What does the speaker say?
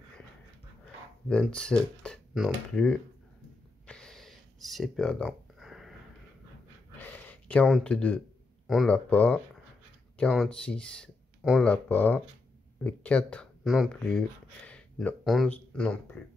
27 non plus. C'est perdant. 42, on l'a pas. 46, on l'a pas. Le 4 non plus. Le 11 non plus.